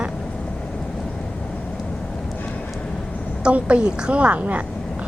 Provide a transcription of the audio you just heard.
ตรงปีกข้างหลังเนี่ย